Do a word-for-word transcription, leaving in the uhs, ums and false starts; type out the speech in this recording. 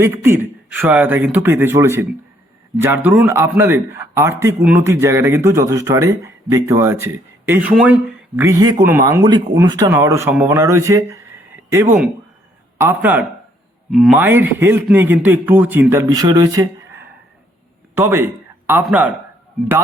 ব্যক্তির সহায়তা কিন্তু পেতে চলেছেন, যার দরুন আপনাদের আর্থিক উন্নতির জায়গাটা কিন্তু যথেষ্ট হারে দেখতে পাওয়া যাচ্ছে। এই সময় গৃহে কোনো মাঙ্গলিক অনুষ্ঠান হওয়ারও সম্ভাবনা রয়েছে এবং আপনার মায়ের হেলথ নিয়ে কিন্তু একটু চিন্তার বিষয় রয়েছে। তবে আপনার।